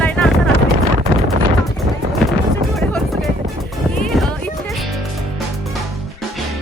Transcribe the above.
आहे ना आता रात्रीचा की डोळ्यावर सगळे की इथले.